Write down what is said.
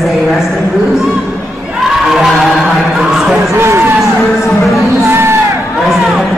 Wrestling booth. They have all kinds of sweatshirts, t-shirts, hoodies, wrestling.